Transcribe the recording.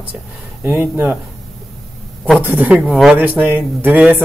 И каквото да ми говориш, нали, дори е.